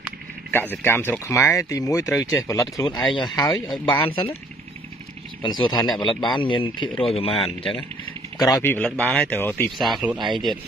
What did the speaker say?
កសិកម្មស្រុកខ្មែរទី1ត្រូវចេះផលិតខ្លួនឯងឲ្យហើយឲ្យបានសិនណាមិនសួរថាអ្នកផលិតបានមានភាគរយប្រមាណអញ្ចឹងក្រោយពីផលិតបានហើយត្រូវរកទីផ្សារខ្លួនឯងទៀត។